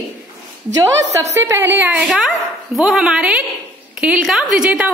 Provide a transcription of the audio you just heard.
जो सबसे पहले आएगा वो हमारे खेल का विजेता।